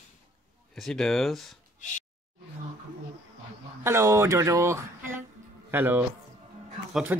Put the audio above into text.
Yes, he does. Hello, Jojo. Hello. Hello. Wat voor